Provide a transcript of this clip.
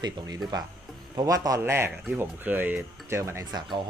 ติดตรงนี้หรือเปล่า เพราะว่าตอนแรกอะที่ผมเคยเจอแมลงสาบเข้า